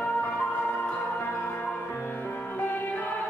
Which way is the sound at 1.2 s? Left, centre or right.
Left.